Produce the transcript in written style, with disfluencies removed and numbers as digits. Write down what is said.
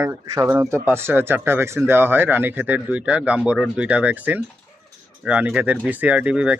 সাধারণত 4টা ভ্যাকসিন দেওয়া হয়। রানীক্ষেতের 2টা, গাম্বরোর 2টা ভ্যাকসিন, রানীক্ষেতের BCRDB।